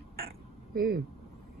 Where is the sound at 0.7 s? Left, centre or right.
Right.